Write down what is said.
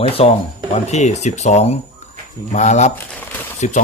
วยซองวันที่ 12 มารับ 12